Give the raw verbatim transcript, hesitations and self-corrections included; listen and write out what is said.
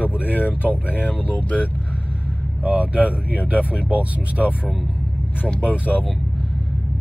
Up with him, talk to him a little bit. Uh, de- you know, definitely bought some stuff from, from both of them.